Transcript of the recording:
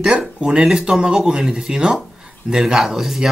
Une el estómago con el intestino delgado. Ese se llama.